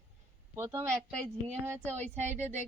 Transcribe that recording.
প্রথম একটাই ঝিঙে হয়েছে ওই সাইডে।